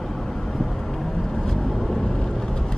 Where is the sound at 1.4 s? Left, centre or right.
Centre.